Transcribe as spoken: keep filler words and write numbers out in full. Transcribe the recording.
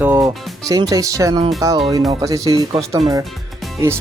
So, same size siya ng kahoy, no? Kasi si customer is